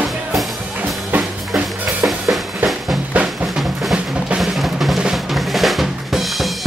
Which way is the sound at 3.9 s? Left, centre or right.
Centre.